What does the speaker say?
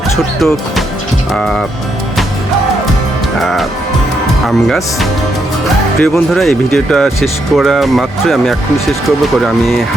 ছোট্ট আম গাছ। প্রিয় বন্ধুরা, এই ভিডিওটা শেষ করা মাত্রই আমি এখনই শেষ করবো, করে আমি।